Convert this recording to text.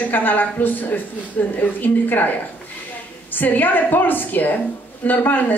Kanalach Plus w innych krajach. Seriale polskie, normalne.